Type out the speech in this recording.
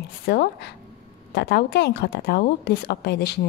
So, tak tahu kan? Kalau tak tahu, please open dictionary.